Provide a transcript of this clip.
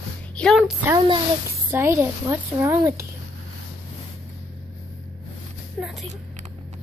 You don't sound that excited. What's wrong with you? Nothing.